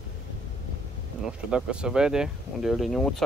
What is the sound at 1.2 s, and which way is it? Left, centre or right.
Speech, centre.